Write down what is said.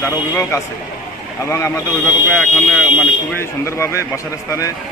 যারা অভিভাবক আছে এবং আমাদের অভিভাবকরা এখন মানে খুবই সুন্দরভাবে বসার স্থানে।